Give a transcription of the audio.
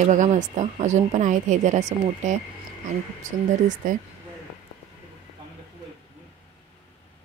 हे बघा मस्त अजून पण आहेत. हे जरासं मोठं आहे आणि खूप सुंदर दिसतंय.